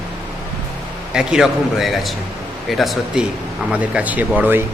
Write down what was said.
একই রকম রয়ে গেছে। এটা সত্যি আমাদের কাছে বড়ই।